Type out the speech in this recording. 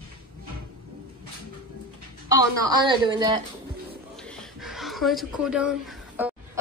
Oh no, I'm not doing that. I need to cool down.